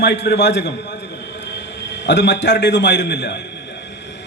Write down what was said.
ആയിട്ടുള്ളൊരു വാചകം, അത് മറ്റാരുടേതുമായിരുന്നില്ല.